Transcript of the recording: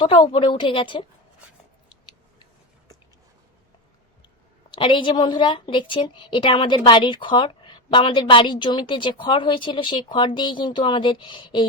উপরে উঠে গেছে। আর এই যে বন্ধুরা দেখছেন, এটা আমাদের বাড়ির খড়, বা আমাদের বাড়ির জমিতে যে খড় হয়েছিল সেই খড় দিয়েই কিন্তু আমাদের এই